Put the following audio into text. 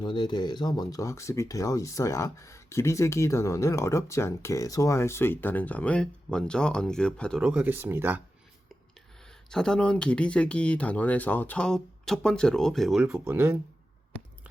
단원에 대해서 먼저 학습이 되어 있어야 길이재기 단원을 어렵지 않게 소화할 수 있다는 점을 먼저 언급하도록 하겠습니다. 4단원 길이재기 단원에서 첫 번째로 배울 부분은